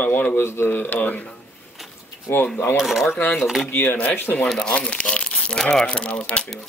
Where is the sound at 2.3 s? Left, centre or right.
Left.